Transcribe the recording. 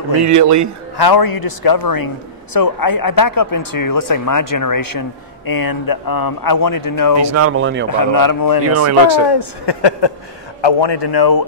Immediately. How are you discovering? So I back up into, let's say, my generation, and I wanted to know. He's not a millennial, by the way. I'm not a millennial. Even though he looks it. I wanted to know.